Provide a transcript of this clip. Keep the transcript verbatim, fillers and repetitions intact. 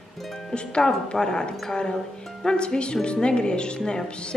Uz tavu parādi, karali, mans visums negriežas ne ap.